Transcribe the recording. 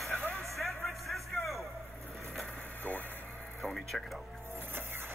Hello, San Francisco! Thor, Tony, check it out.